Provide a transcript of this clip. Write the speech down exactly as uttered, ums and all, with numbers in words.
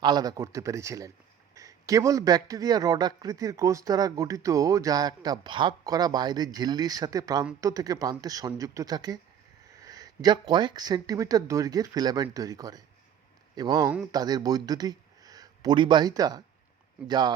আলাদা করতে পেরেছিলেন। কেবল ব্যাকটেরিয়া রড আকৃতির কোষ দ্বারা গঠিত, যা একটা ভাগ করা বাইরের ঝিল্লির সাথে প্রান্ত থেকে প্রান্তে সংযুক্ত থাকে, যা কয়েক সেন্টিমিটার দৈর্ঘ্যের ফিলামেন্ট তৈরি করে এবং তাদের বৈদ্যুতিক পরিবাহিতা যা।